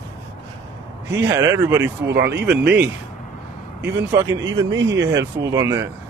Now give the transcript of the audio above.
He had everybody fooled on, even me. Even me he had fooled on that.